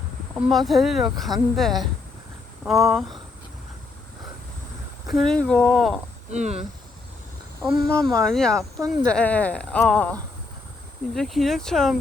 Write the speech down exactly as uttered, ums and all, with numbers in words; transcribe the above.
엄마 데리러 간대. 어. 그리고, 음, 엄마 많이 아픈데, 어, 이제 기적처럼.